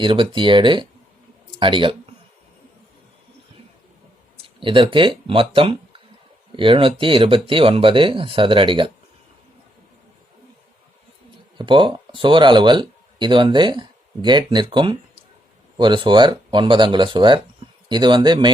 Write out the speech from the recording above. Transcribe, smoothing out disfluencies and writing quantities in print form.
27 அடிகள். இதற்கு மொத்தம் 729 சதுர அடிகள். இப்போது சுவர் அளவுகள். இது கேட் நிற்கும் ஒரு சுவர், 9 அங்குல சுவர். இது மெயின்.